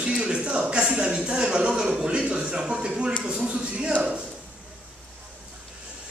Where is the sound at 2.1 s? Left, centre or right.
Right.